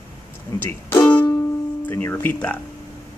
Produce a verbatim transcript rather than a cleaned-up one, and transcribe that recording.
and D. Then you repeat that.